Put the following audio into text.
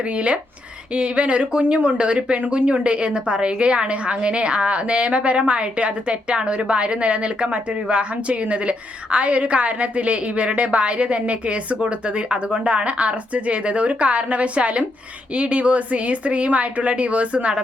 സ്ത്രീയില് ഇവനൊരു കുഞ്ഞുമുണ്ട്, ഒരു പെൺകുഞ്ഞുണ്ട് എന്ന് പറയുകയാണ്. അങ്ങനെ നിയമപരമായിട്ട് അത് തെറ്റാണ് ഒരു ഭാര്യ നിലനിൽക്കാൻ മറ്റൊരു വിവാഹം ചെയ്യുന്നതിൽ. ആ ഒരു കാരണത്തിൽ ഇവരുടെ ഭാര്യ തന്നെ കേസ് കൊടുത്തത്, അതുകൊണ്ടാണ് അറസ്റ്റ് ചെയ്തത്. ഒരു കാരണവശാലും ഈ ഡിവോഴ്സ്, ഈ സ്ത്രീയുമായിട്ടുള്ള ഡിവോഴ്സ്.